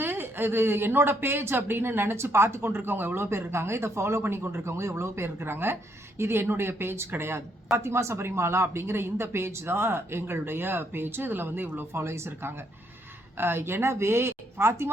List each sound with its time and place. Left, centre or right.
0.0 s speech: right